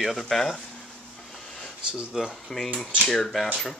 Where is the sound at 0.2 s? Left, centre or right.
Centre.